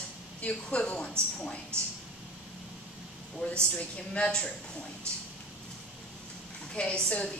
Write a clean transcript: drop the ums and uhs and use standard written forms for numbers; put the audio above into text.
the equivalence point or the stoichiometric point. Okay, so the